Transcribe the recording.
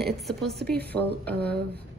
It's supposed to be full of